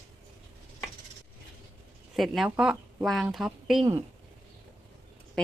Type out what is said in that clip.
เสร็จแล้วก็วางท็อปปิ้ง